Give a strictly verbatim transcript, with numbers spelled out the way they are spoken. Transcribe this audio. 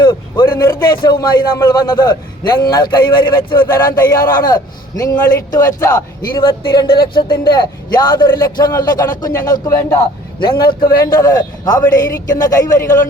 ഒരു നിർദ്ദേശവുമായി നമ്മൾ വന്നത്. ഞങ്ങൾ കൈവരി വെച്ച് തരാൻ തയ്യാറാണ്. നിങ്ങൾ ഇട്ടുവെച്ച ഇരുപത്തിരണ്ട് ലക്ഷത്തിന്റെ യാതൊരു ലക്ഷങ്ങളുടെ കണക്കും ഞങ്ങൾക്ക് വേണ്ട. ഞങ്ങൾക്ക് വേണ്ടത് അവിടെ ഇരിക്കുന്ന കൈവരികളുണ്ട്.